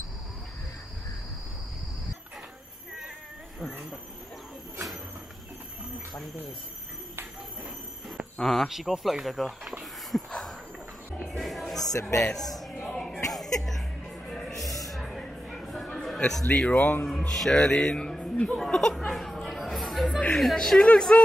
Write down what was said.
Funny thing is, she go flirt with the girl. It's the best. It's Li Rong, Sherlyn. She looks so